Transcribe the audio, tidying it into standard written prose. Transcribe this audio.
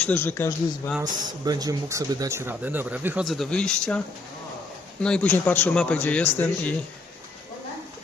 Myślę, że każdy z Was będzie mógł sobie dać radę. Dobra, wychodzę do wyjścia. No i później patrzę mapę, gdzie jestem i